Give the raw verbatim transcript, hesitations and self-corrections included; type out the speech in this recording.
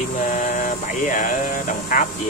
Bảy ở Đồng Tháp về.